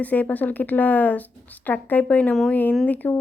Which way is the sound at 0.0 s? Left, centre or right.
Left.